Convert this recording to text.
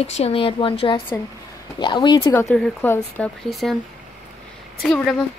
She only had one dress, and yeah, we need to go through her clothes though pretty soon to get rid of them.